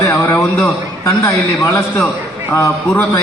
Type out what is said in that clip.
ಅವರ ಒಂದು ತಂಡ ಇಲ್ಲಿ ಬಹಳಷ್ಟು ಪೂರ್ವ.